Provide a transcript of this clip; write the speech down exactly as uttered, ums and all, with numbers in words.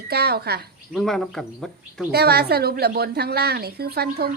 เก้าค่ะ มันมานํกันเบิดทั้งหมด แต่ว่าสรุปและบนทั้งล่างนี่คือฟันธง